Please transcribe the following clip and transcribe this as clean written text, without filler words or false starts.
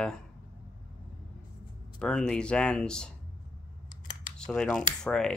Burn these ends so they don't fray.